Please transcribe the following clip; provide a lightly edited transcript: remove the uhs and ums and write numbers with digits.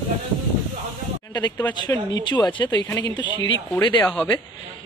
এখানটা দেখতে পাচ্ছ নিচু আছে, তো এখানে কিন্তু সিঁড়ি করে দেওয়া হবে।